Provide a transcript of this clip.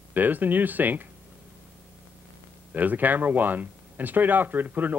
There's the new sync. There's the camera one. And straight after it, put an